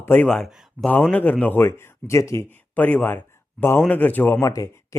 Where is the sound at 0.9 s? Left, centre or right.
Left.